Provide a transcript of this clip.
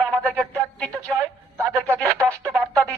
আমাদেরকে ট্যাগ দিতে চায় তাদেরকে আগে স্পষ্ট বার্তা।